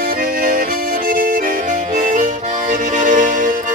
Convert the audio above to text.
(no speech)